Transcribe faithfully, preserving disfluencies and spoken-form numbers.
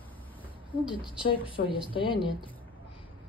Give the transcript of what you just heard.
Видите, человек все ест, а я нет.